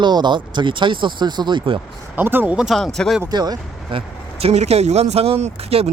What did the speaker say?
저기 차 있었을 수도 있고요. 아무튼 5번 창 제거해 볼게요. 예. 지금 이렇게 육안상은 크게